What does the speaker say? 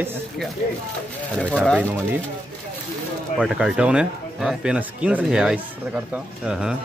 Olha, vai estar abrindo um ali. Porta-cartão, né? É. Apenas 15 reais. Porta-cartão. Aham.